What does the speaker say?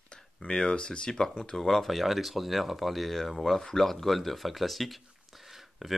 Mais celle-ci, par contre, voilà, enfin, il n'y a rien d'extraordinaire à part les voilà, full art gold, enfin classique.